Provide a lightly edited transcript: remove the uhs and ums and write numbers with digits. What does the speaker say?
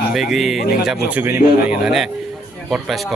Ambegre Nengja Bulchugrini man·aigen ne. Fourth prize-ko.